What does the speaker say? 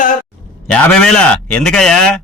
50,000 ఎందుకయ్యా?